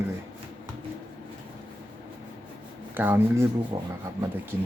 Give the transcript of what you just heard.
เลย กาวนี้รีบลูบออกนะครับ มันจะกิน